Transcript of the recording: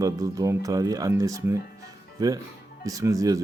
Adı, doğum tarihi, anne ismini ve isminizi yazıyorsunuz.